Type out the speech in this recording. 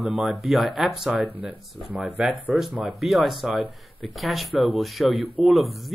The MyBI app side, and that was my VAT first, my BI side, the cash flow will show you all of